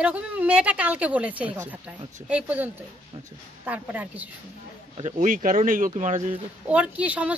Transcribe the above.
এরকমই মেয়েটা কালকে বলেছে এই কথাটা, এই পর্যন্তই। তারপরে আর কিছু শুনি। আচ্ছা, ওই কারণেই ওকে মারা যেত? ওর কি সমস্যা?